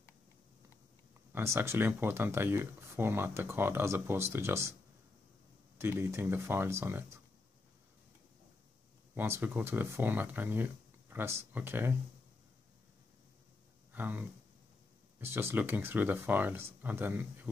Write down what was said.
And it's actually important that you format the card as opposed to just deleting the files on it. Once we go to the format menu, press OK, and it's just looking through the files, and then it